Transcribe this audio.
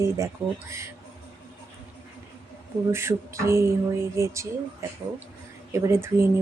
দেখো পুরো শুকিয়ে হয়ে গেছে। দেখো এবারে ধুয়ে নিব।